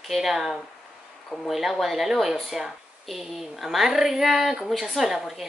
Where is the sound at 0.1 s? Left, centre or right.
Centre.